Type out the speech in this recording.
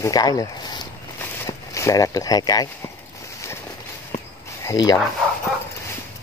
Cái nữa. Đây đặt được hai cái. Hy vọng.